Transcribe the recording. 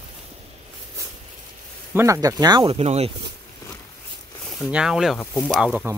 มันหนักจากยาวเลยพี่น้องเอ้ย มันยาวแล้วครับ ผมบ่เอาดอกหน่อ